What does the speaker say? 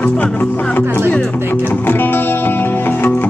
I like your thinking.